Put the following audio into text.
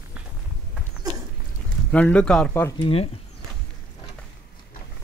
രണ്ട് car parking.